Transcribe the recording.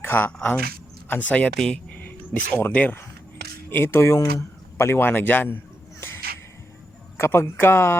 Ang anxiety disorder. Ito yung paliwanag dyan. Kapag ka